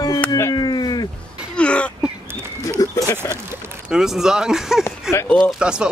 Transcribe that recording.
Wir müssen sagen, das war